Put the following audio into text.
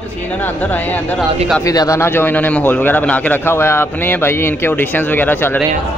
Scene है ना, अंदर आए हैं, अंदर आके काफ़ी ज़्यादा ना जो इन्होंने माहौल वगैरह बना के रखा हुआ है। अपने भाई इनके ऑडिशंस वगैरह चल रहे हैं।